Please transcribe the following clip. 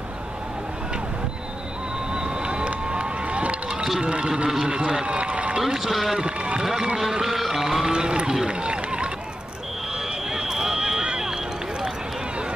2-point conversion attempt is good. Penalty marker on the field.